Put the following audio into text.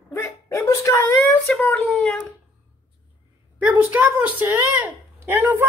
Vem buscar eu, Cebolinha. Vem buscar você? Eu não vou.